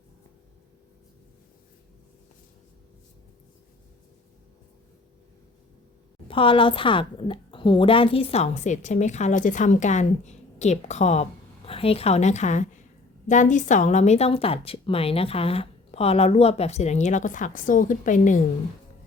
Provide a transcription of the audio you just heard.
พอเราถักหูด้านที่2เสร็จใช่ไหมคะ เราจะทำการเก็บขอบให้เขานะคะ ด้านที่2เราไม่ต้องตัดไหมนะคะ พอเรารวบแบบเสร็จอย่างนี้เราก็ถักโซ่ขึ้นไป1